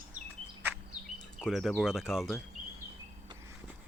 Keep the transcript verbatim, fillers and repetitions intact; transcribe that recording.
Kule de burada kaldı.